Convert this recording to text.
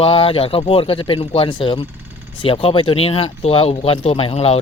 หยอดข้าวโพดก็จะเป็นอุปกรณ์เสริมเสียบเข้าไปตัวนี้นะฮะตัวอุปกรณ์ตัวใหม่ของเรา